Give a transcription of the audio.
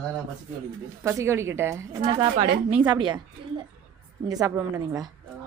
பசிக்கு வலிக்கிட்ட. என்ன சாப்பாடு? நீங்கள் சாப்பிடியா? இங்கே சாப்பிட மாட்டீங்களா?